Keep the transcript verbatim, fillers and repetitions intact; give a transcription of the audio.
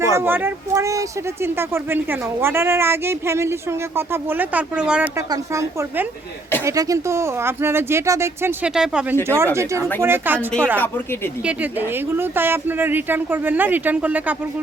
Order পরে সেটা চিন্তা করবেন কেন? অর্ডারের আগেই ফ্যামিলির সঙ্গে কথা বলে তারপরে অর্ডারটা কনফার্ম করবেন। এটা কিন্তু আপনারা যেটা দেখছেন সেটাই পাবেন। সেটাই পাবেন। আমরা জর্জেটের উপরে কাজ কিন্তু থান দিয়ে করা, কাপড় কেটে দিই। কেটে দিই এগুলো, তাই আপনারা রিটার্ন করবেন না। রিটার্ন করলে কাপড়গুলো।